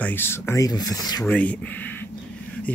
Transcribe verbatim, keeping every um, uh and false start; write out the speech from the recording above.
Base, and even for three.